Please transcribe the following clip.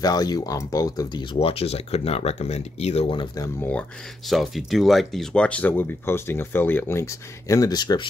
Value on both of these watches. I could not recommend either one of them more. So if you do like these watches, I will be posting affiliate links in the description.